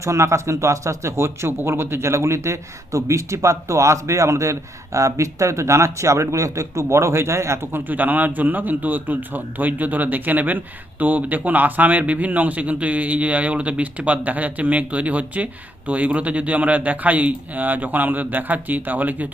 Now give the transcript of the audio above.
আকাশ কিন্তু আস্তে আস্তে হচ্ছে উপকূলবর্তী জেলাগুলিতে। তো বৃষ্টিপাত তো আসবে, আমাদের বিস্তারিত জানাচ্ছি। আপডেটগুলো একটু একটু বড় হয়ে যায় এতক্ষণ কিছু জানানোর জন্য, কিন্তু একটু ধৈর্য ধরে দেখে নেবেন। তো দেখুন, আসামের বিভিন্ন অংশে কিন্তু এই জায়গাগুলোতে বৃষ্টিপাত দেখা যাচ্ছে, মেঘ তৈরি হচ্ছে। তো এগুলোতে যদি আমরা দেখাই, যখন আমাদের দেখাচ্ছি তাহলে কি হচ্ছে?